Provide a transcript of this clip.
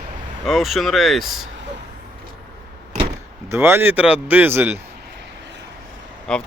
Ocean Race. 2 літра дизель.